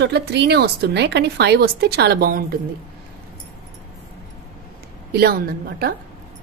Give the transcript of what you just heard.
చోట్ల 3నే వస్తున్నాయి, కానీ 5 వస్తే చాలా బాగుంటుంది. ఇలా ఉందన్నమాట.